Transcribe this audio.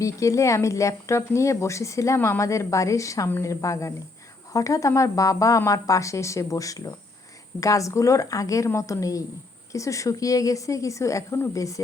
বিকেলে আমি ল্যাপটপ নিয়ে বসেছিলাম আমাদের বাড়ির সামনের বাগানে। হঠাৎ আমার বাবা আমার পাশে এসে বসলো। গাছগুলোর আগের মতো নেই, কিছু শুকিয়ে গেছে, কিছু এখনও বেঁচে।